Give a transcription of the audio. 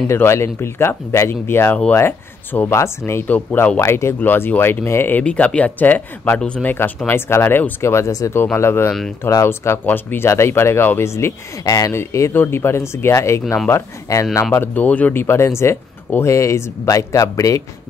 Royal Enfield का badging दिया हुआ है। सो बस, नहीं तो पूरा वाइट है, ग्लॉजी वाइट में है। ये भी काफ़ी अच्छा है, बट उसमें कस्टमाइज कलर है, उसके वजह से तो मतलब थोड़ा उसका कॉस्ट भी ज़्यादा ही पड़ेगा ऑब्वियसली। एंड ये तो डिफरेंस गया एक number. And number 2 जो डिफरेंस है वो है इस बाइक का ब्रेक।